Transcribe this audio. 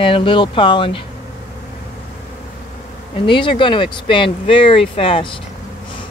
And a little pollen. And these are going to expand very fast.